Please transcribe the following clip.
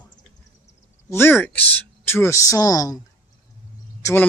Lyrics to a song. It's one of